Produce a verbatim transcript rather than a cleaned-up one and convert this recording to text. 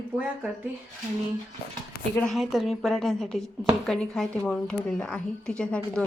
पोळ्या करते आणि इकडं आहे तर मी पराठ्यांसाठी जे कणिक आहे ते मळून ठेवलेलं आहे. तिच्यासाठी दोन.